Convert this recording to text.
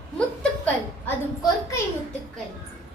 முத்துக்கள், அதுவும் கொற்கை முத்துக்கள்.